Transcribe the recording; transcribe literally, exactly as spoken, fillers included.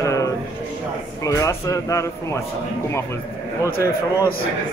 Ploioasă, dar frumoasă. Cum a fost? Mulțumim frumos!